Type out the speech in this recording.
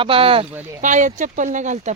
बाबा पायात चप्पल न घालता.